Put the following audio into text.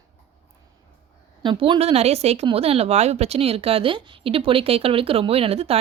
நம்ம பூண்டு வந்து நிறைய சேர்க்கும் போது நல்ல வாயு பிரச்சனையும் இருக்காது. இடுப்பு வலி, கை கால் வலிக்கு ரொம்பவே நல்லது.